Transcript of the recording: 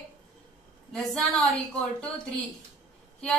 Less than or equal to 3. Here.